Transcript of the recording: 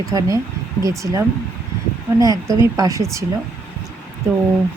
এখানে গেছিলাম, মানে একদমই পাশে ছিল। তো।